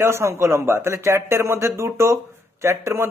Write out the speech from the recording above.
এটাও শঙ্কলম্বা। তাহলে চারটের মধ্যে দুটো, চারটের মধ্যে।